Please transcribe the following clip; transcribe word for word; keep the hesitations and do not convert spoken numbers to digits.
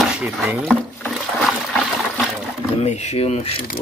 Mexer bem. Ó, mexeu, não chegou.